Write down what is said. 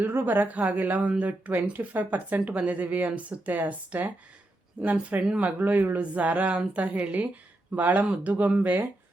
ಎಲ್ಲರೂ ಬರೋಕ್ಕಾಗಿಲ್ಲ, ಒಂದು 25% ಬಂದಿದ್ದೀವಿ ಅನಿಸುತ್ತೆ ಅಷ್ಟೇ. ನನ್ನ ಫ್ರೆಂಡ್ ಮಗಳು ಇವಳು, ಝಾರಾ ಅಂತ ಹೇಳಿ, ಭಾಳ ಮುದ್ದುಗೊಂಬೆ.